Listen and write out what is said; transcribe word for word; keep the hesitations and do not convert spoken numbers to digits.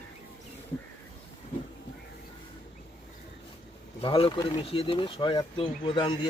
ভালো করে মিশিয়ে দেবে। ছয় এত উপাদান দিয়ে।